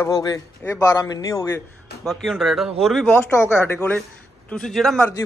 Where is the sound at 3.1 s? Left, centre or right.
Left.